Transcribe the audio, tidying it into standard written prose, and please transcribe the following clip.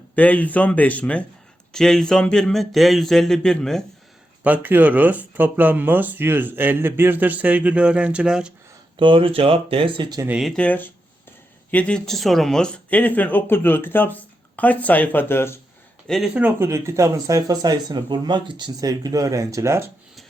B 115 mi? C 111 mi? D 151 mi? Bakıyoruz. Toplamımız 151'dir sevgili öğrenciler. Doğru cevap D seçeneğidir. Yedinci sorumuz. Elif'in okuduğu kitap kaç sayfadır? Elif'in okuduğu kitabın sayfa sayısını bulmak için sevgili öğrenciler,